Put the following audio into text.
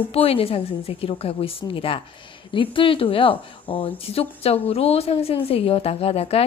돋보이는 상승세 기록하고 있습니다. 리플도요, 지속적으로 상승세 이어나가다가